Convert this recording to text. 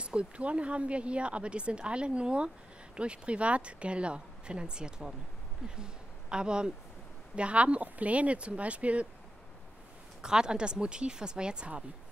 Skulpturen haben wir hier, aber die sind alle nur durch Privatgelder finanziert worden. Aber wir haben auch Pläne, zum Beispiel gerade an das Motiv, was wir jetzt haben.